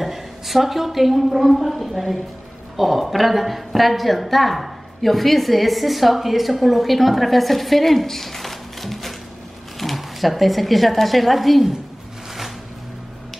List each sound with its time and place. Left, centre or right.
0.0 s a woman's voice: centre